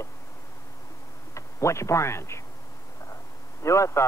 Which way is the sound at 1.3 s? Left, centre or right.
Left.